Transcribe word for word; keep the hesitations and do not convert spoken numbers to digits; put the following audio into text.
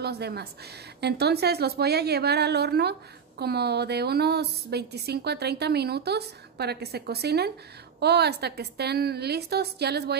Los demás. Entonces los voy a llevar al horno como de unos veinticinco a treinta minutos para que se cocinen o hasta que estén listos. Ya les voy